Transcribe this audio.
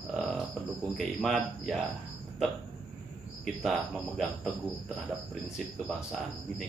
Pendukung Kiai Imad, ya tetap kita memegang teguh terhadap prinsip kebangsaan.